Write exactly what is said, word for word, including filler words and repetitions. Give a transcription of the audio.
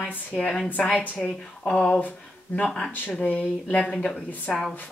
Here, an anxiety of not actually leveling up with yourself.